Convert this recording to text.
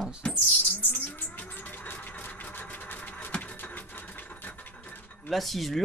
La ciselure.